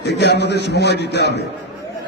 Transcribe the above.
একে আমাদের সময় দিতে হবে।